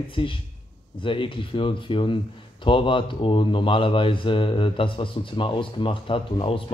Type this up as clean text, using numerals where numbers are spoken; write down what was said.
Sehr eklig für einen Torwart und normalerweise das, was uns immer ausgemacht hat und ausmacht.